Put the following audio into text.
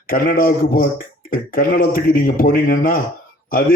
கன்னடத்துக்கு நீங்க போனீங்கன்னா அதே.